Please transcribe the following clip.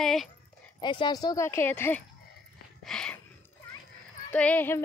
ये सरसों का खेत है। तो ये है।